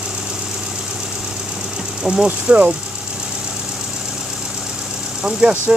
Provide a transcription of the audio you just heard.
Almost filled. I'm guessing.